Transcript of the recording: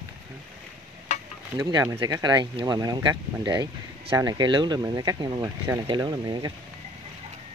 Đúng ra mình sẽ cắt ở đây nhưng mà mình không cắt, mình để sau này cây lớn lên mình mới cắt nha mọi người, sau này cây lớn lên mình mới cắt.